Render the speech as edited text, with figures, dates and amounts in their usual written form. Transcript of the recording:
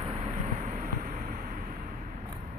(no speech)